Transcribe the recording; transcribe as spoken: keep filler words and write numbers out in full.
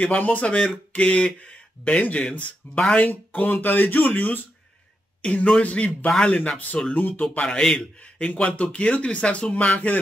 Vamos a ver que Vengeance va en contra de Julius y no es rival en absoluto para él. En cuanto quiere utilizar su magia de